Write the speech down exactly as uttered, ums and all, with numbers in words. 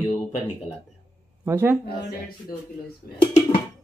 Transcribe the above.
ये ऊपर निकल आता है। अच्छा। हाँ, डेढ़ से दो किलो इसमें।